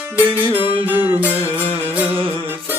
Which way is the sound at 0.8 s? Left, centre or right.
Right.